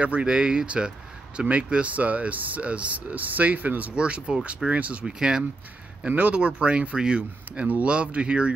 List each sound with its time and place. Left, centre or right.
0.0 s speech: right
3.9 s speech: centre
5.0 s speech: centre
6.0 s speech: right